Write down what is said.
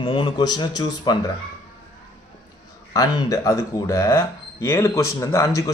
3 கொஸ்டினை சூஸ் பண்ணுறேன். அண்ட் அது கூட 7 கொஸ்டின்லேருந்து 5.